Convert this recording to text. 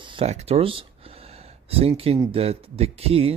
Factors, thinking that the key